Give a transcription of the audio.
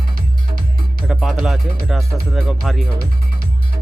এটা পাতলা আছে, এটা আস্তে আস্তে দেখো ভারী হবে।